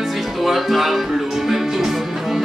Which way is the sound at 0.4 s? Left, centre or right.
Centre.